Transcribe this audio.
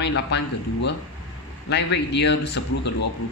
8 ke 2, lightweight dia 10 ke 20.